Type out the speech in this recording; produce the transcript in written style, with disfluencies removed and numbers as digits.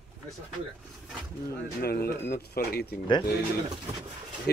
No, not for eating. Then?